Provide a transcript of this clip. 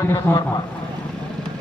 Scoreboard.